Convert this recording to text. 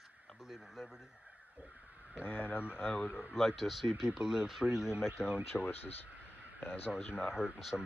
I believe in liberty, and I would like to see people live freely and make their own choices, as long as you're not hurting somebody.